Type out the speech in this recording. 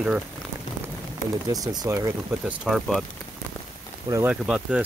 In the distance, so I hurry up and put this tarp up. What I like about this